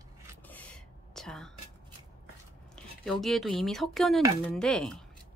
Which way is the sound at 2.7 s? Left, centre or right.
Centre.